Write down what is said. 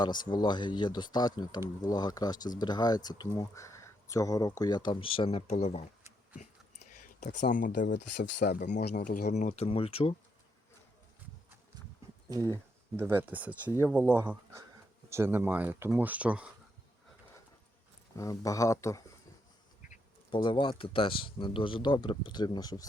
Зараз вологи є достатньо, там волога краще зберігається, тому цього року я там ще не поливав. Так само дивитися в себе. Можна розгорнути мульчу і дивитися, чи є волога, чи немає. Тому що багато поливати теж не дуже добре, потрібно, щоб